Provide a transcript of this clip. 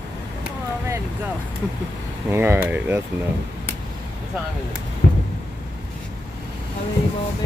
Come on, I'm ready to go. All right, that's enough. What time is it? How many more